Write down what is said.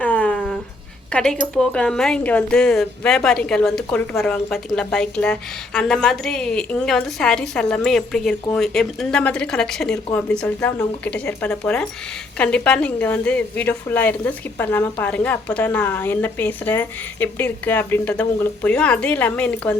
கடைக்கு போகாமல் இங்கே வந்து வியாபாரிகள் வந்து கொண்டுட்டு வருவாங்க பார்த்தீங்களா பைக்கில். அந்த மாதிரி இங்கே வந்து சாரீஸ் எல்லாமே எப்படி இருக்கும், இந்த மாதிரி கலெக்ஷன் இருக்கும் அப்படின்னு சொல்லிட்டு தான் நான் உங்ககிட்ட ஷேர் பண்ண போகிறேன். கண்டிப்பாக நீங்கள் வந்து வீடியோ ஃபுல்லாக இருந்து ஸ்கிப் பண்ணாமல் பாருங்கள். அப்போ தான் நான் என்ன பேசுகிறேன், எப்படி இருக்குது அப்படின்றத உங்களுக்கு புரியும். அது இல்லாமல் எனக்கு வந்து.